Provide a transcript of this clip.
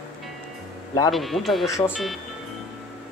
Ladung runtergeschossen.